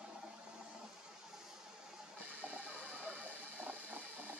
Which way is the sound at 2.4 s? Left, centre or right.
Right.